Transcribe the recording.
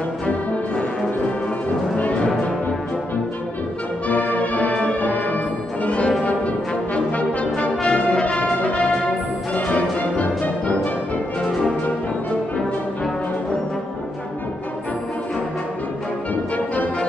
(no speech)